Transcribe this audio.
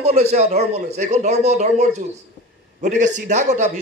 লৈছে, অধৰ্ম লৈছে। এইখন ধৰ্ম অধৰ্মৰ যুঁজ। গতিকে চিধা কথা।